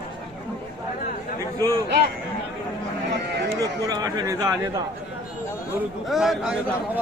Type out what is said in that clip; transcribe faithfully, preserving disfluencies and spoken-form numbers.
দেখছো? পুরো পুরো আটে নেতা নেতা গরু দুধ খায় নেতা।